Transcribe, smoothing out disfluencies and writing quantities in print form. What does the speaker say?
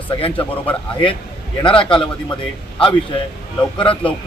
सगळ्यांच्या बरोबर आहेत. येणाऱ्या कालावधीमध्ये हा विषय लवकरात लवकर.